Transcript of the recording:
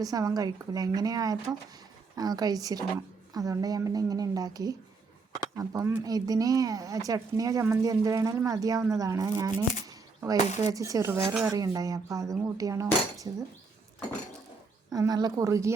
അവൻ കഴിക്കില്ല. ഇങ്ങനെ ആയപ്പോൾ കഴിച്ചിരുന്നു. അതുകൊണ്ട് ഞാൻ പിന്നെ ഇങ്ങനെ ഉണ്ടാക്കി. അപ്പം ഇതിന് ചട്നിയോ ചമ്മന്തിയോ എന്ത് വേണേലും മതിയാവുന്നതാണ്. ഞാൻ വൈകിട്ട് വെച്ച ചെറുപയർ കറി ഉണ്ടായി, അപ്പോൾ അതും കൂട്ടിയാണ് വെച്ചത്. നല്ല കുറുകി.